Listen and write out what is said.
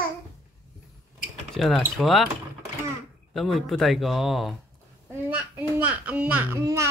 지연아, 좋아? 응. 너무 이쁘다 이거. 엄마, 엄마, 엄마, 엄마.